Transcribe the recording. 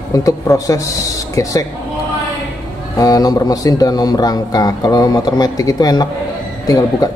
Untuk proses gesek nomor mesin dan nomor rangka. Kalau motor matic itu enak, tinggal buka.